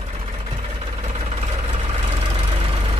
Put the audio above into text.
(no speech)